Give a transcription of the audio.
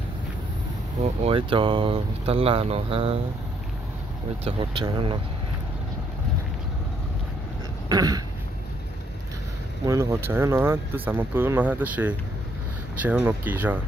Ua ib co tab laj no hab, ua ib co hotel no. Muaj ib lub hotel no, twb xav mus pw lub no hab tab sis ntshe lub no kim zog.